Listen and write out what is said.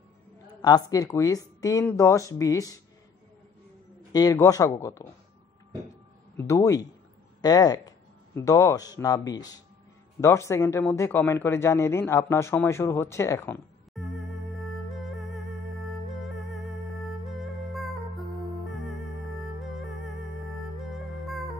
আজকের কুইজ 3, 10, 20 এর গসাগু কত? 2, 1, 10 না 20? 10 সেকেন্ডের মধ্যে কমেন্ট করে জানিয়ে দিন। আপনার সময় শুরু হচ্ছে এখন।